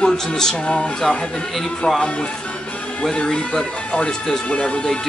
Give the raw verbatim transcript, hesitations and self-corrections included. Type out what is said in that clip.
Words in the songs. I don't have any problem with whether anybody artist does whatever they do.